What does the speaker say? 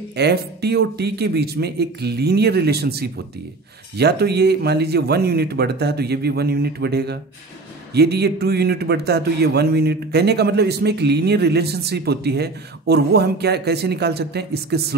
FT और T के बीच में एक लीनियर रिलेशनशिप होती है। या तो ये मान लीजिए 1 यूनिट बढ़ता है तो ये भी 1 यूनिट बढ़ेगा, यदि ये 2 यूनिट बढ़ता है तो ये 1 यूनिट। कहने का मतलब इसमें एक लीनियर रिलेशनशिप होती है और वो हम क्या कैसे निकाल सकते हैं, इसके।